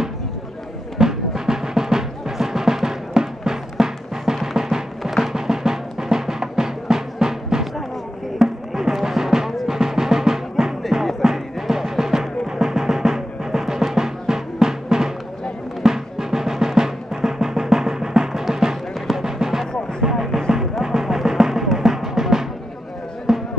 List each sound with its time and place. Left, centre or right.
0.9 s music: centre